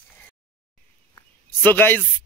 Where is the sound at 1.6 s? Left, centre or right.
Left.